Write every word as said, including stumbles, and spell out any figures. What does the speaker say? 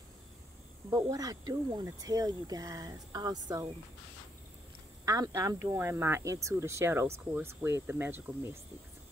But what I do want to tell you guys also, I'm, I'm doing my Into the Shadows course with the Magical Mystics.